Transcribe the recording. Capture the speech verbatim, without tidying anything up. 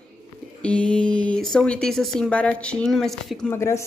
E são itens assim baratinho, mas que fica uma gracinha.